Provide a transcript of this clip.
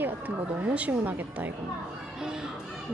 같은 거 너무 시원하겠다, 이거.